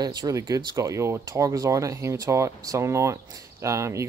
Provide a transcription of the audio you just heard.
It's really good. It's got your tiger's eye in it, hematite, selenite. You